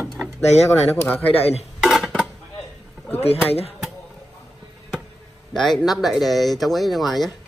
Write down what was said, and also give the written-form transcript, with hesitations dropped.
Đây nhá, con này nó có cả khay đậy này, cực kỳ hay nhá. Đấy, nắp đậy để chống ấy ra ngoài nhá.